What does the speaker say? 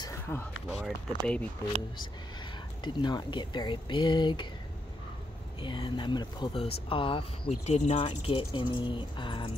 Oh Lord, the baby boos did not get very big, and I'm going to pull those off. We did not get any.